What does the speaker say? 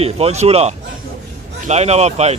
Von Schuler. Klein, aber fein.